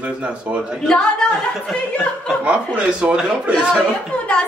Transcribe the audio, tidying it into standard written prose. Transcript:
It's not salty. No, no, not to you. My food ain't salty. Don't play No, your food not.